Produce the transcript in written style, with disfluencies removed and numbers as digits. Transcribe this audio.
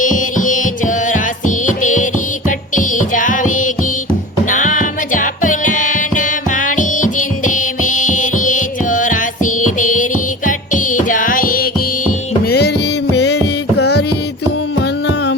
मेरिये 84 तेरी कट्टी जावेगी। नाम जप लैन मानी जिंदे मेरिये 84 तेरी कट्टी जाएगी। मेरी मेरी करी तू मना।